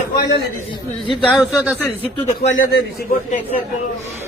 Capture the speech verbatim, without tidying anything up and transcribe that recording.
দেখুৱাইলে, receipt যাৰ ওচৰত আছে, ৰিচিপ্টটো দেখুৱাইলে যে ৰিচিপ্টৰ টেক্স।